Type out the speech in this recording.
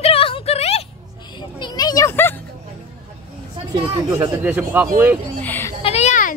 Andrew Angkre! Tingnan niyo nga. Sinipin ko sa sa mukha ko eh. Ano yan?